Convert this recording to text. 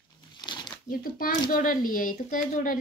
ये तो पांच जोड़ा लिया, ये तो कै जोड़ा?